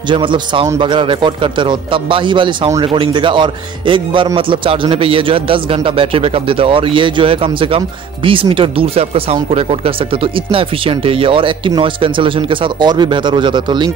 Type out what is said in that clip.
जो है मतलब साउंड वगैरह रिकॉर्ड करते रहो, तबाही वाली साउंड रिकॉर्डिंग देगा। और एक बार मतलब चार्ज होने पे ये जो है 10 घंटा बैटरी बैकअप देता है और ये जो है कम से कम 20 मीटर दूर से आपका साउंड को रिकॉर्ड कर सकते हो, तो इतना एफिशिएंट है ये। और active noise cancellation के साथ और भी बेहतर हो जाता है। तो लिंक